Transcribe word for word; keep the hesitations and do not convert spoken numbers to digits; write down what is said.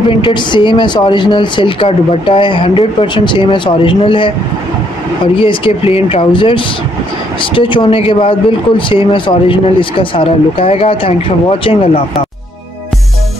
Printed same as original silk का दुपट्टा है, hundred percent same as original है। और ये इसके plane trousers stitch होने के बाद बिल्कुल same as original इसका सारा लुक आएगा। Thank you for watching, Allah.